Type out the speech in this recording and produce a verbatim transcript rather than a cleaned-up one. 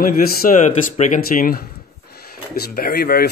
This uh, this brigantine is very, very.